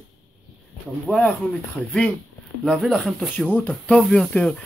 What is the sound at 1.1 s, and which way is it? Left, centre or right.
Speech, left.